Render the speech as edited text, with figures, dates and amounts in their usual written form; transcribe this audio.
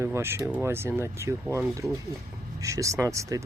Вашій увазі на Tiguan 2 16.